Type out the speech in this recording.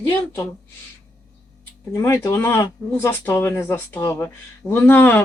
Президентом, понимаєте, вона, ну, застави, не застави. Вона.